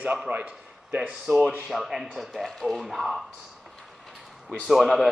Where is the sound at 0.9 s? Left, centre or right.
Centre.